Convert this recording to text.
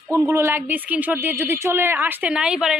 কোনগুলো লাগবে স্ক্রিনশট দিয়ে যদি চলে আসতে নাই পারেন।